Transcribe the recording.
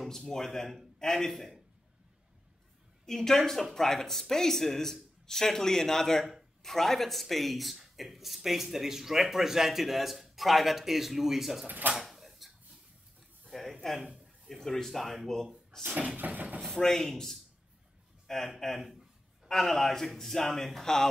More than anything. In terms of private spaces, certainly another private space, a space that is represented as private, is Luisa's apartment. Okay, and if there is time, we'll see frames and analyze, examine how